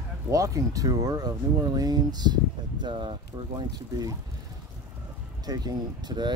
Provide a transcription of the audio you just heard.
Walking tour of New Orleans that we're going to be taking today.